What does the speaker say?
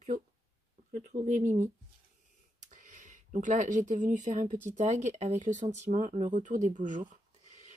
Pio, je trouvais Mimi. Donc là, j'étais venue faire un petit tag avec le sentiment, le retour des beaux jours.